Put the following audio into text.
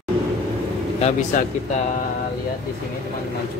Kita bisa kita lihat di sini teman-teman.